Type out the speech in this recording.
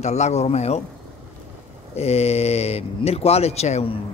Dal lago Romeo, nel quale c'è un